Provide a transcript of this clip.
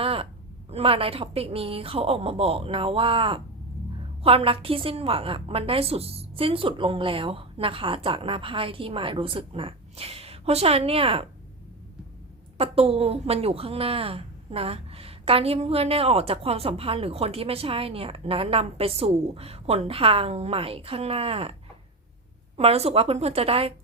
มาใน topic นี้เขาออกมาบอกนะว่า ความรักที่สิ้นหวังอะ่ะมันได้สิ้นสุดลงแล้วนะคะจากหน้าไพ่ที่หมายรู้สึกนะ เพราะฉะนั้นเนี่ย ประตูมันอยู่ข้างหน้านะการที่เพื่อนๆได้ออกจากความสัมพันธ์หรือคนที่ไม่ใช่เนี่ยนะนำไปสู่หนทางใหม่ข้างหน้า มารู้สึกว่าเพื่อนๆจะได้